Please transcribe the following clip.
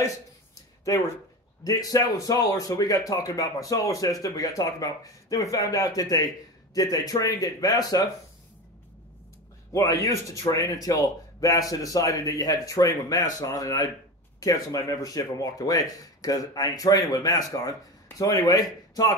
They were selling solar, so we got talking about my solar system. We got talking about, then we found out that they trained at VASA, where I used to train until VASA decided that you had to train with masks on, and I canceled my membership and walked away because I ain't training with mask on. So anyway, talked.